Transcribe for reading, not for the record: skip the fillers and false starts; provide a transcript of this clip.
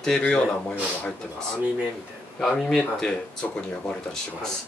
ているような模様が入ってます。網目みたいな。網目ってそこに呼ばれたりします。